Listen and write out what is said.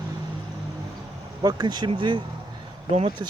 Bakın şimdi domates.